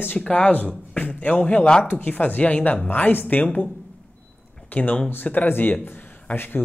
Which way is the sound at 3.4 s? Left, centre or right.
Left.